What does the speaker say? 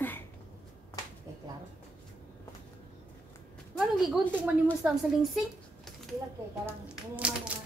Okay, klaro. Nganong gigunting man nimo sa salingsing? Sila kay parang ini man.